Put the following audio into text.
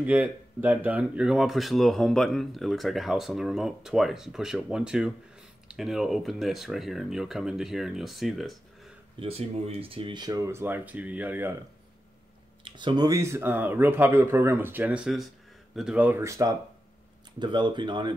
Get that done, you're going to want to push the little home button. It looks like a house on the remote twice. You push it 1, 2, and it'll open this right here, and you'll come into here and you'll see this. You'll see movies, TV shows, live TV, yada yada. So movies, a real popular program was Genesis. The developer stopped developing on it.